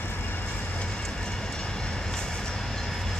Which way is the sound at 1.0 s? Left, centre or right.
Centre.